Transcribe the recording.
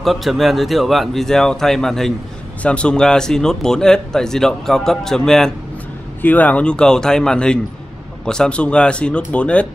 Cấp.vn giới thiệu bạn video thay màn hình Samsung Galaxy Note 4s tại di động cao cấp.vn. Khi khách hàng có nhu cầu thay màn hình của Samsung Galaxy Note 4s.